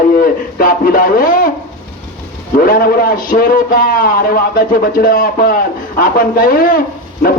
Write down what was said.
ये काफिला ये. जोड्यानं बोला, शेरो का. अरे वाघाचे बछडे आहो आपण. आपण काही.